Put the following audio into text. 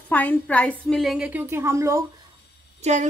Fine price मिलेंगे, क्योंकि हम लोग चैनल।